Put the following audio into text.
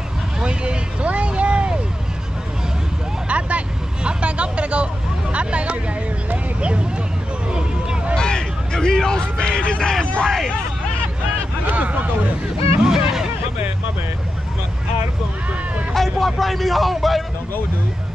Swingy. Swingy. I think I'm gonna go. I think I'm. Hey, if he don't spin his ass grass. Get the fuck over there. My bad, my bad. All right, I'm going with Hey, boy, bring me home, baby. Don't go, dude.